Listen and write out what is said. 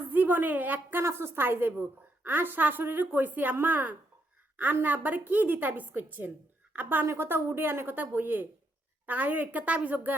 জীবনে একখান আফসোস থাই যাইব। আর শাশুড়ির কইছি, আম্মা আন্না আব্বারে কি দি তাবিজ করছেন? আব্বা অনেক কথা উড়ে অনেক কথা বইয়ে, তাইও একটা তাবিজ।